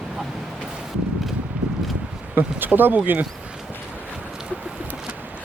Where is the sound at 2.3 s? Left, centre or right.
Right.